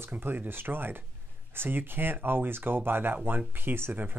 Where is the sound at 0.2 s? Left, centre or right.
Right.